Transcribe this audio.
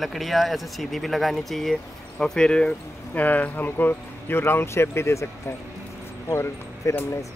लकड़ियाँ ऐसे सीधी भी लगानी चाहिए और फिर हमको यो राउंड शेप भी दे सकते हैं। और फिर हमने।